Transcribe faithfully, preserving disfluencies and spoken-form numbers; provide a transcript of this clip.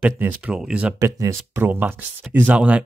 petnaest Pro, i za petnaest Pro Max, i za onaj.